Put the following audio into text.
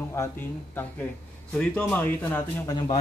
Yung ating tangke. So dito makikita natin yung kanyang